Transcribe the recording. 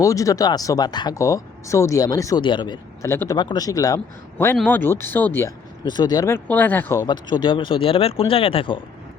মৌজুদ অর্থ আসো বা থাকো, সৌদিয়া মানে সৌদি আরবের। তাহলে একত্রে বাক্যটা শিখলাম, ওয়েন মজুদ সৌদিয়া, তুমি সৌদি আরবের কোথায় থাকো বা সৌদি আরবের কোন জায়গায় থাকো।